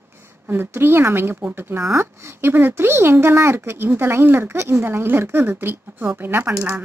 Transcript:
அந்த 3யை நம்ம இங்கே போட்டுக்கலாம். இப்போ இந்த 3 எங்கெல்லாம் இருக்குது? இந்த லைனில் இருக்குது, இந்த லைனில் இருக்குது இந்த 3. ஸோ அப்போ என்ன பண்ணலாம்?